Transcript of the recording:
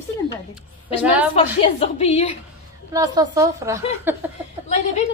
سلام بعدك باش ما نصفرش يا الزغبيه. بلاصة صفرة. والله الا باينة.